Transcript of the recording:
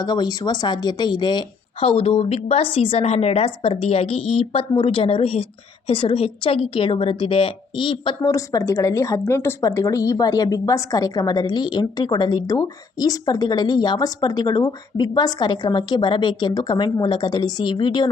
ಭಾಗವಹಿಸುವ ಸಾಧ್ಯತೆ ಇದೆ. ಹೌದು, big boss season 12ರ ಸ್ಪರ್ಧಿಯಾಗಿ ಈ 23 ಜನರ ಹೆಸರು ಹೆಚ್ಚಾಗಿ ಕೇಳಿಬರುತ್ತಿದೆ. ಈ 23 ಸ್ಪರ್ಧಿಗಳಲ್ಲಿ 18 ಸ್ಪರ್ಧಿಗಳು ಈ ಬಾರಿಯ ಬಿಗ್ ಬಾಸ್ ಕಾರ್ಯಕ್ರಮದಲ್ಲಿ ಎಂಟ್ರಿ ಕೊಡಲಿದ್ದು, ಈ ಸ್ಪರ್ಧಿಗಳಲ್ಲಿ ಯಾವ ಸ್ಪರ್ಧಿಗಳು ಬಿಗ್ ಬಾಸ್ ಕಾರ್ಯಕ್ರಮಕ್ಕೆ ಬರಬೇಕೆಂದು ಕಮೆಂಟ್ ಮೂಲಕ ತಿಳಿಸಿ. ವಿಡಿಯೋ.